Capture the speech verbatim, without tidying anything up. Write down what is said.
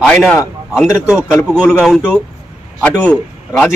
ఆయన అందరితో కలుపుగోలుగా ఉంటూ అటు రాజకీయ.